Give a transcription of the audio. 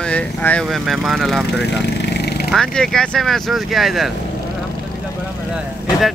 आए हुए मेहमान अल्हम्दुलिल्लाह। हाँ जी, कैसे महसूस किया इधर? अल्हम्दुलिल्लाह बड़ा मज़ा आया। इधर।